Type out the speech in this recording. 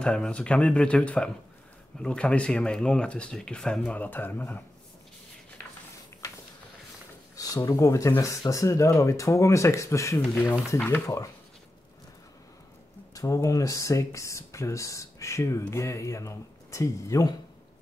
Termen så kan vi bryta ut 5. Men då kan vi se med en gång att vi stryker 5 i alla termer här. Så då går vi till nästa sida. Då har vi 2 gånger 6 plus 20 genom 10 kvar. 2 gånger 6 plus 20 genom 10.